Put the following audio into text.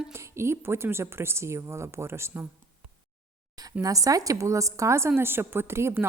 І потім вже просіювала борошно. На сайті було сказано, що потрібно